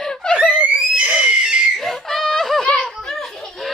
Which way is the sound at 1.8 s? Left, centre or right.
Centre.